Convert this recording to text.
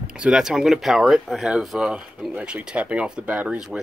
So that's how I'm going to power it. I have, I'm actually tapping off the batteries with